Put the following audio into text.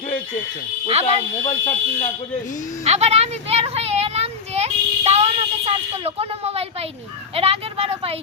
হয়েছে ওটা mobile searching না করে। আবার আমি বের হয়ে এলাম যে, তাও আমাকে সার্চ করলো, কোনো মোবাইল পাইনি। এর আগের বারও পাইনি।